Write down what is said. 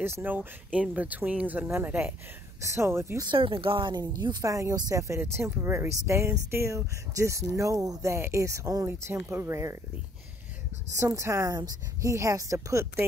There's no in-betweens or none of that. So if you serving God and you find yourself at a temporary standstill, just know that it's only temporarily. Sometimes he has to put things